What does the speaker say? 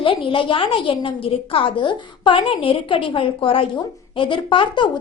நிலையான எண்ணம் இருக்காது. பண நெருக்கடிகள் குறையும். எதிர்பார்த்த